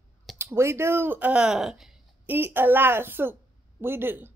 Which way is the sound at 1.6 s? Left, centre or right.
Centre.